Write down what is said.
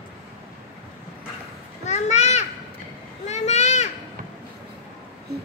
Mama. Mama.